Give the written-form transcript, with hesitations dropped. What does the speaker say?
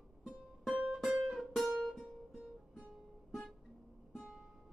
(no speech)